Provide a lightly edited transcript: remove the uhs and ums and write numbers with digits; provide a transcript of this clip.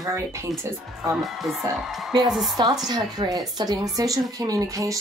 Painters from Brazil. Meaza started her career studying social communication.